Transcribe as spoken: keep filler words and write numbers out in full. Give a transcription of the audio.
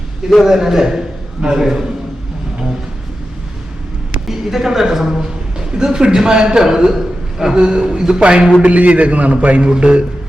ഇത് അത് തന്നെ അല്ലേ? ഇ- ഇതൊക്കെ എന്താ സംഭവം? ഇത് ഫ്രിഡ്ജ് മാഗ്നറ്റ് ആണ്. ഇത് ഇത് ഇത് പൈൻ വുഡിൽ ചെയ്തേക്കുന്നതാണ്. Pine wood.